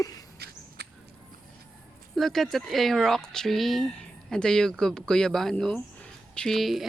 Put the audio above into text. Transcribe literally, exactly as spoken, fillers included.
Look at that rock tree and the guyabano tree.